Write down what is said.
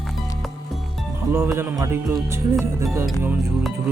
ভালোভাবে যেন মাটিগুলো ছেড়ে যায়। দেখতে পাচ্ছি কেমন ঝুড়ো ঝুড়ো।